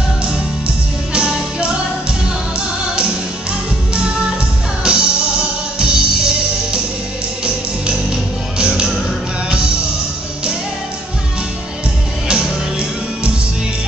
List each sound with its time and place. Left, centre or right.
1.1 s music: centre
4.8 s music: centre
8.5 s music: centre
12.3 s music: centre